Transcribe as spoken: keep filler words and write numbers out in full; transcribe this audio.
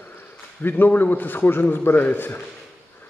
Відновлювати, схоже, не збирається.